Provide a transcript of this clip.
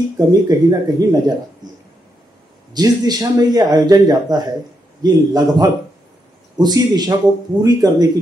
कमी कहीं ना कहीं नजर आती है। जिस दिशा में ये आयोजन जाता है, ये लगभग उसी दिशा को पूरी करने की।